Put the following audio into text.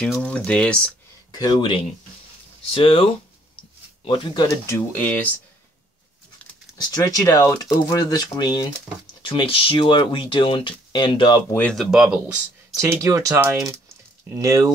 Do this coating. So what we gotta do is stretch it out over the screen to make sure we don't end up with the bubbles. Take your time, no.